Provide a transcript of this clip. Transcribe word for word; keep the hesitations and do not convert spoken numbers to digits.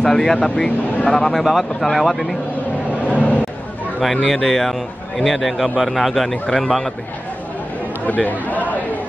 Bisa lihat, tapi karena ramai banget nggak bisa lewat ini. Nah, ini ada yang ini ada yang gambar naga nih, keren banget nih. Gede.